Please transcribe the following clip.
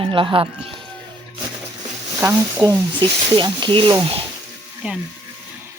Yan lahat. Kangkong, 60 ang kilo. Yan.